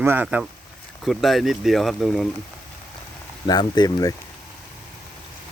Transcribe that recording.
มากครับ ขุดได้นิดเดียวครับตรงนู้น น้ำเต็มเลย